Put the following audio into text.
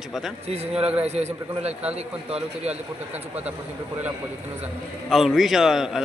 Supatá? Sí, señor, agradecido siempre con el alcalde y con toda la autoridad del deporte acá en Supatá por siempre por el apoyo que nos dan. A don Luis, a